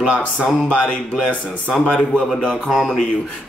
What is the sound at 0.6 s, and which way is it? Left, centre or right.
Speech, centre.